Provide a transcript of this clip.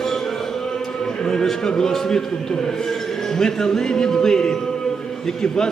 Моя дочка була свідком того. Металеві двері, які